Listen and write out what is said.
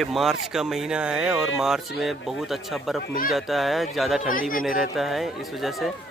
मार्च का महीना है और मार्च में बहुत अच्छा बर्फ़ मिल जाता है, ज़्यादा ठंडी भी नहीं रहता है, इस वजह से।